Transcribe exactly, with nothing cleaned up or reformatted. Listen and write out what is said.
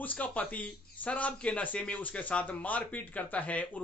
उसका पति शराब के नशे में उसके साथ मारपीट करता है और।